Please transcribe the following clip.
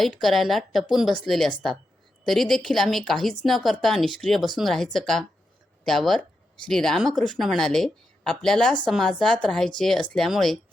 वाईट करायला टपून बसलेले असतात. तरी देखील आम्ही काहीच न करता निष्क्रिय बसून राहायचं का? त्यावर श्रीरामकृष्ण म्हणाले, आपल्याला समाजात राहायचे असल्यामुळे.